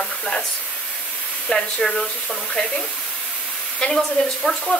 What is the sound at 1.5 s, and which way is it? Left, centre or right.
Speech, centre.